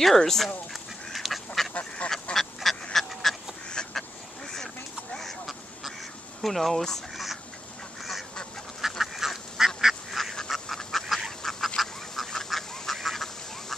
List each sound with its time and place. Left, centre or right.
0.0 s speech: centre
1.1 s duck: centre
1.7 s duck: left
2.3 s duck: centre
6.4 s speech: centre
8.0 s duck: centre